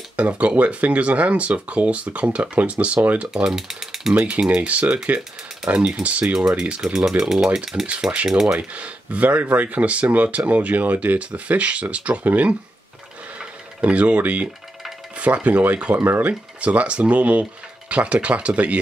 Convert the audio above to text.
And I've got wet fingers and hands, so of course the contact points on the side, I'm making a circuit, and you can see already it's got a lovely little light and it's flashing away. Very, very kind of similar technology and idea to the fish. So let's drop him in, and he's already flapping away quite merrily. So that's the normal clatter clatter that you